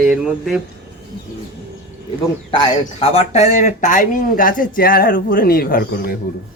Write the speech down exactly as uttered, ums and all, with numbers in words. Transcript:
এর মধ্যে এবং খাবারটা টাইমিং গাছের চেহারার উপরে নির্ভর করবে পুরো।